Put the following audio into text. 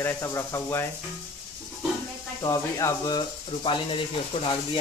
सब रखा हुआ है। तो अभी अब रूपाली ने देखिए उसको ढक दिया।